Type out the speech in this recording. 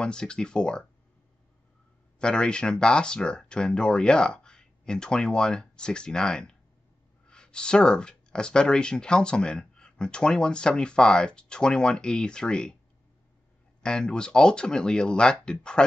2164. Federation Ambassador to Andoria in 2169. Served as Federation Councilman from 2175 to 2183, and was ultimately elected